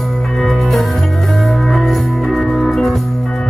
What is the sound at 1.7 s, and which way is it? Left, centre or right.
Music, centre.